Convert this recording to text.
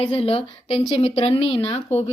काय झालं, त्यांच्या मित्रांनी ना कोबी.